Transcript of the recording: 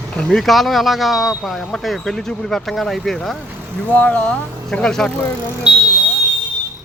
మీ కాలం ఎలాగా ఎమ్మటే పెళ్లి చూపులు పెట్టంగానే అయిపోయేదా? ఇవాళ సింగిల్ షాట్. రోజుల్లో కూడా.